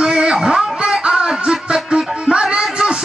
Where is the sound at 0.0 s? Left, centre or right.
Centre.